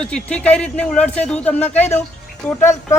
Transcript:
ચિઠ્ઠી કઈ રીતની ઉલટશે તો હું તમને કહી દઉં. ટોટલ.